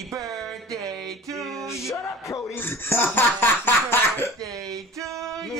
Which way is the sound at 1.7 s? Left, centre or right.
Left.